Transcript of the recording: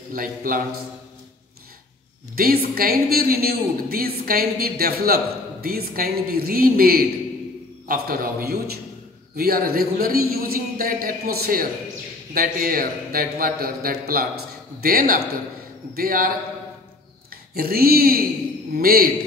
Like plants. These can be renewed, these can be developed, these can be remade after our use. We are regularly using that atmosphere, that air, that water, that plants. Then after they are remade.